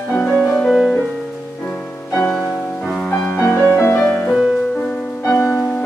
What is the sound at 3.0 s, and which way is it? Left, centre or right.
Music, centre.